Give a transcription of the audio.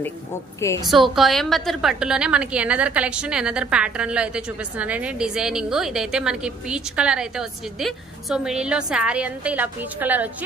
Okay, so Coimbatore పట్టులోనే మనకి another collection, another pattern లో అయితే చూపిస్తున్నానండి డిజైనింగ్. ఇదైతే మనకి పీచ్ కలర్ అయితే వచ్చింది. సో మిడిల్లో శారీ అంతా ఇలా పీచ్ కలర్ వచ్చి.